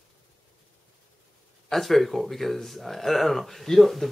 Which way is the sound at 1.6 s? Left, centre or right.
Centre.